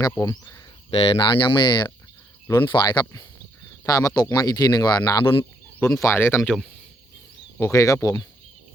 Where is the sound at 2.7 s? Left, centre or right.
Left.